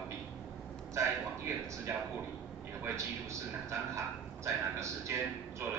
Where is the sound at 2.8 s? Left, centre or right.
Right.